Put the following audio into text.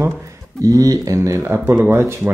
Y en el Apple Watch,